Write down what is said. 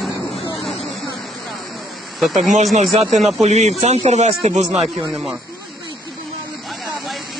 То так можна взяти на польовій в центр вести, бо знаків нема. Служби, які би мали поставити.